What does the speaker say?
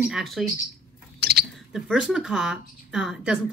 Actually, the first macaw doesn't